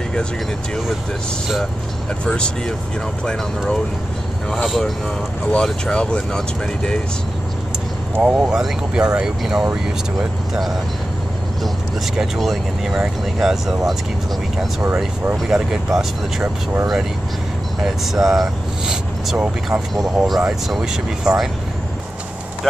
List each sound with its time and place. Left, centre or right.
2.2 s speech: centre
8.2 s speech: centre
12.2 s speech: centre
15.4 s speech: centre
17.8 s speech: centre
19.3 s speech: centre
19.9 s speech: centre